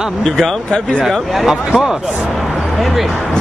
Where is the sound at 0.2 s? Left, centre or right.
Centre.